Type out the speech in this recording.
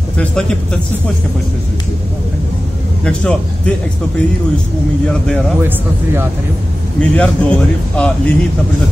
Це ж таки, це цепочка прослежується. Якщо ти експропріюєш у мільярдера У експропріаторів. Мільярд доларів, а ліміт, наприклад,